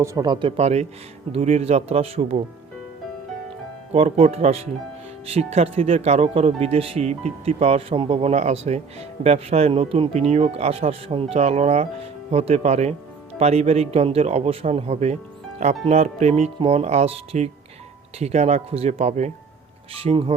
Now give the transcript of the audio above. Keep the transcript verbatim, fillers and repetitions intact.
ছড়াতে পারে। দূরের যাত্রা শুভ। কর্কট রাশি, শিক্ষার্থীদের কারো কারো বিদেশি বৃত্তি পাওয়ার সম্ভাবনা আছে। ব্যবসায় নতুন বিনিয়োগ আসার সঞ্চালনা হতে পারে। পারিবারিক দ্বন্দ্বের অবসান হবে। আপনার প্রেমিক মন আজ ঠিক ঠিকানা খুঁজে পাবে। সিংহ।